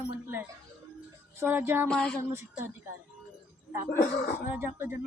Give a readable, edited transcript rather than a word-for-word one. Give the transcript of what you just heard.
म्हटलंय, स्वराज्य हा माझा जन्मसिद्ध अधिकार आहे. आपलं स्वराज्य आपलं जन्म.